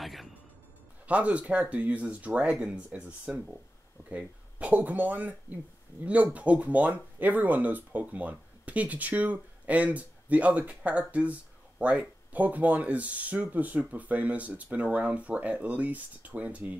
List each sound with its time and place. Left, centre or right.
0.0 s music: centre
1.0 s speech: centre